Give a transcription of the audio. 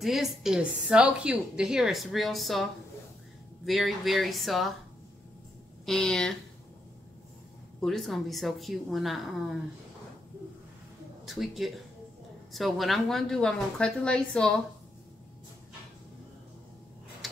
This is so cute. The hair is real soft. Very, very soft. And oh, this is gonna be so cute when I tweak it. So what I'm gonna do, I'm gonna cut the lace off.